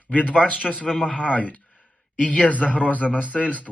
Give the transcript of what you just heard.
Від вас щось вимагають і є загроза насильству.